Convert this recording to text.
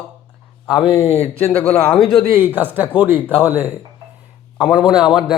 আমি চিন্তা করলাম, আমি যদি এই কাজটা করি তাহলে আমার মনে হয় আমার।